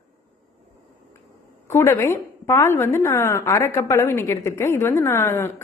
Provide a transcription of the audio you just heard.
கூடவே பால் வந்து நான் அரை கப் அளவு இன்னைக்கு எடுத்திருக்கேன். இது வந்து நான்